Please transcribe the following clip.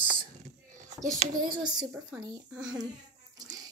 Yesterday's was super funny.